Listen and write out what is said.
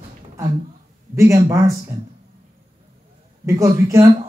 And big embarrassment. Because we cannot